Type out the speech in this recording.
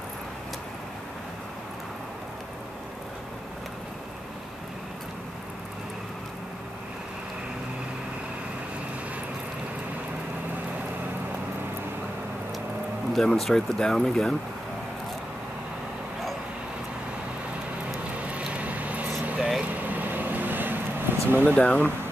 We'll demonstrate the down again. Stay. Puts him in the down.